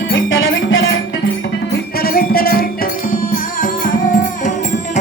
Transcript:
Vitthala Vitthala Vitthala Vitthala.